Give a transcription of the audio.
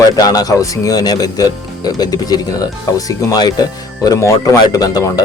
ആയിട്ടാണ് ഹൗസിങ്ങിനെ ബന്ധിപ്പിച്ചിരിക്കുന്നത്. ഹൗസിങ്ങുമായിട്ട് ഒരു മോട്ടറുമായിട്ട് ബന്ധമുണ്ട്.